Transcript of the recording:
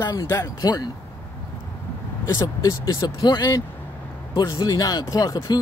Not even that important. It's important, but it's really not important.